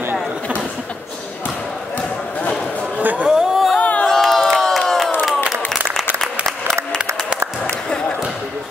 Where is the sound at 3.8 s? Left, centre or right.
Left.